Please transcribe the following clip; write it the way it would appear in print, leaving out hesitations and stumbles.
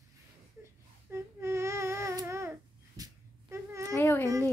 Ayaw, Eli.